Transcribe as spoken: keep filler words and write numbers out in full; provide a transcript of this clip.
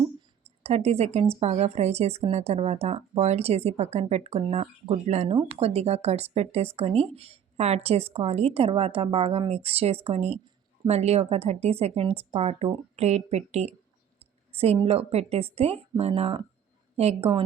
Thirty seconds బాగా fry చేసుకున్న తర్వాత బాయిల్ చేసి పక్కన పెట్టుకున్న గుడ్లను కొద్దిగా కట్స్ పెట్టేసుకొని యాడ్ చేసుకోవాలి. తర్వాత బాగా మిక్స్ చేసుకొని మళ్ళీ ఒక థర్టీ సెకండ్స్ పాటు ప్లేట్ పెట్టి సిమ్లో పెట్టేస్తే మన ఎగ్.